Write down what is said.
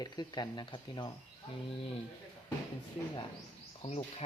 คือกันนะครับพี่น้อง นี่เป็นเสื้อของลูกค้า